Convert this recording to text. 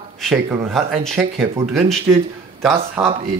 Schecken und hat ein Scheckheft, wo drin steht, das hab ich.